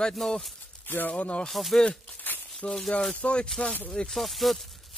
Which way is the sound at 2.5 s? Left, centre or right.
Centre.